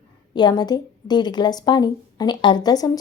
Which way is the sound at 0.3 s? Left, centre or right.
Centre.